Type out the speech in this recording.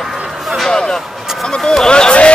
한번 또. 그렇지.